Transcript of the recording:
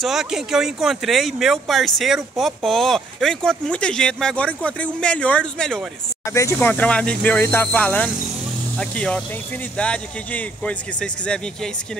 Só quem que eu encontrei, meu parceiro Popó. Eu encontro muita gente, mas agora eu encontrei o melhor dos melhores. Acabei de encontrar um amigo meu aí, tá falando. Aqui, ó, tem infinidade aqui de coisas que vocês quiserem vir aqui, a esquina.